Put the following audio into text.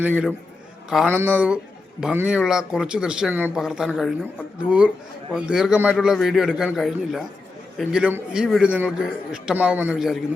ഇല്ലെങ്കിലും കാണുന്നത് ഭംഗിയുള്ള കുറച്ച് ദൃശ്യങ്ങൾ പകർത്താൻ കഴിഞ്ഞു. ദീർഘമായിട്ടുള്ള വീഡിയോ എടുക്കാൻ കഴിഞ്ഞില്ല. എങ്കിലും ഈ വീഡിയോ നിങ്ങൾക്ക് ഇഷ്ടമാവുമെന്ന് വിചാരിക്കുന്നു.